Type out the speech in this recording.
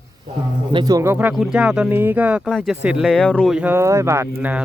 ในส่วนของพระคุณเจ้าตอนนี้ก็ใกล้จะเสร็จแล้ว រួចហើយ បាទណា។